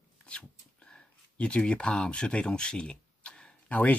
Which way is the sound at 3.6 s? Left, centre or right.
Left.